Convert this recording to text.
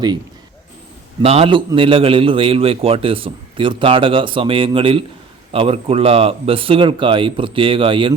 4 നിലകളിൽ റെയിൽവേ ക്വാർട്ടേഴ്സും തീർത്ഥാടക സമയങ്ങളിൽ അവർക്കുള്ള ബസ്സുകൾക്കായി പ്രത്യേക.